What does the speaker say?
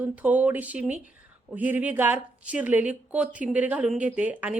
थोडीशी मी हिरवीगार चिरलेली कोथिंबीर घालून घेते आणि.